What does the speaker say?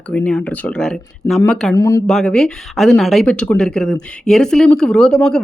ஆண்டவர் சொல்கிறாரு. நம்ம கண் முன்பாகவே அது நடைபெற்று கொண்டிருக்கிறது. எருசலேமுக்கு விரோதமாக.